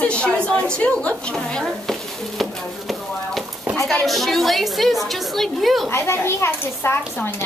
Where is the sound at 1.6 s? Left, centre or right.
Centre.